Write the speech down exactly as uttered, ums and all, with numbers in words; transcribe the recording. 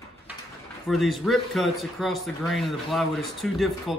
For these rip cuts across the grain of the plywood, it's too difficult.